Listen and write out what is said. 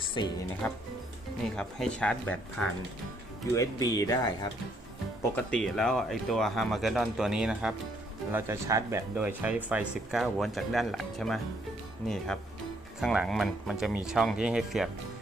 4 นะครับ นี่ครับให้ชาร์จแบตผ่าน USB ได้ครับ ปกติแล้วไอตัว Harman Kardon ตัวนี้นะครับ เราจะชาร์จแบตโดยใช้ไฟ 19 โวลต์จากด้านหลังใช่ไหมนี่ครับ ข้างหลังมันจะมีช่องที่ให้เสียบ